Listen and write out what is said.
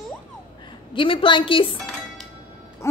Give me flying kiss.